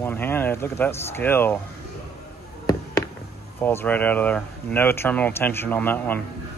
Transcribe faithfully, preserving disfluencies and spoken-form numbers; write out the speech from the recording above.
One-handed, look at that skill. Falls right out of there. No terminal tension on that one.